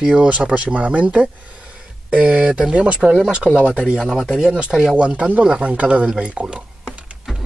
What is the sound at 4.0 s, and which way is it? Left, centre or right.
Speech, centre.